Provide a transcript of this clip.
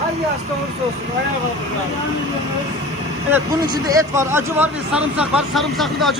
Hangi yaşta olursa olsun ayağa kaldırır. Evet, bunun içinde et var, acı var ve sarımsak var. Sarımsaklı da acı.